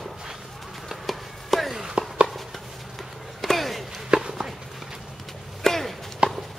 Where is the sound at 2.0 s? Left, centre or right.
Right.